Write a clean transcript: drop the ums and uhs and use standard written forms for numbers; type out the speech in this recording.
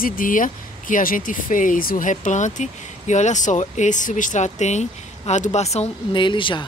Dias que a gente fez o replante e olha só, esse substrato tem a adubação nele já.